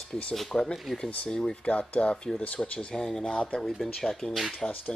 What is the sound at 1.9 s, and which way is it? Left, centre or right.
Speech, left.